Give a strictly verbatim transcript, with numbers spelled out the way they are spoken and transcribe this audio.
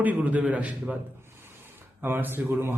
গুরুদেবের আশীর্বাদ, আমার শ্রী গুরু।